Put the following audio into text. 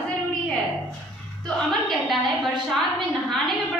ज़रूरी है। तो अमन कहता है, बरसात में नहाने में।